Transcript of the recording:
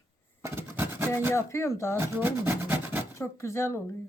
Ben yapıyorum, daha zor mu? Çok güzel oluyor.